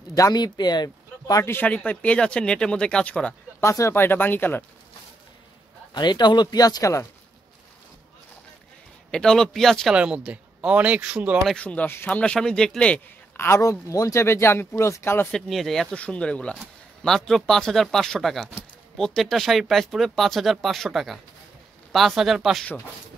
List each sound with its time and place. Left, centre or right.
0.1 s speech: left
1.4 s speech: left
1.7 s speech: centre
3.6 s speech: left
3.9 s speech: left
5.9 s speech: left
9.1 s speech: centre
9.9 s speech: centre
11.5 s speech: centre
13.6 s speech: left
15.3 s speech: centre
15.9 s speech: centre